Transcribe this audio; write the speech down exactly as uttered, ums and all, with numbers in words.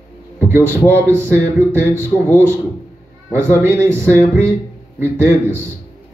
Porque os pobres sempre o tendes convosco, mas a mim nem sempre me tendes.